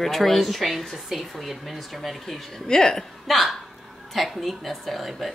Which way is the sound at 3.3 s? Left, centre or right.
Centre.